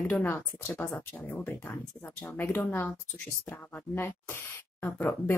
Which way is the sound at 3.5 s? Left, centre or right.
Left.